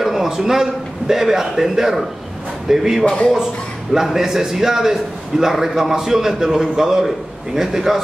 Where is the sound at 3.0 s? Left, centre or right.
Left.